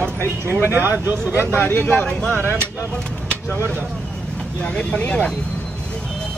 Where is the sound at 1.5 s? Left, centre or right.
Left.